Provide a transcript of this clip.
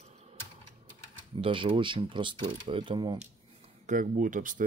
Даже очень простой. Поэтому как будет обстоять.